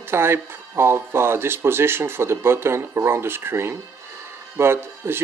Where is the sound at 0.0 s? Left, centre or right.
Right.